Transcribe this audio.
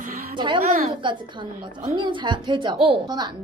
자연건조까지 가는 거죠. 언니는 자연 되죠? 어. 저는 안.